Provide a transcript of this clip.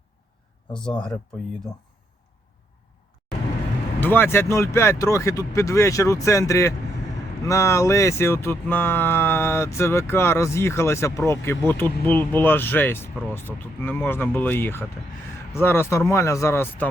Загреб поїду. 20:05, трохи тут під вечір у центрі на Лесі, отут на ЦВК роз'їхалися пробки, бо тут була жесть просто, тут не можна було їхати. Зараз нормально, зараз там.